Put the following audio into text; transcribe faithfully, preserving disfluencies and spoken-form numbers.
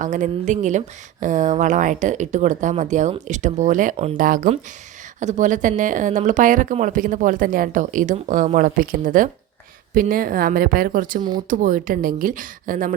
അങ്ങനെ എന്തെങ്കിലും വളമായിട്ട് ഇട്ട് കൊടുത്താൽ മതിയാകും, ഇഷ്ടംപോലെ ഉണ്ടാകും. അതുപോലെ തന്നെ നമ്മൾ പയറൊക്കെ മുളപ്പിക്കുന്ന പോലെ തന്നെയാണ് കേട്ടോ ഇതും മുളപ്പിക്കുന്നത്. പിന്നെ അമരപ്പയർ കുറച്ച് മൂത്ത് പോയിട്ടുണ്ടെങ്കിൽ നമ്മൾ.